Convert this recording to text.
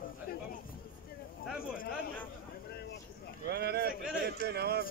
Дай му, дай му! Дай, гледай!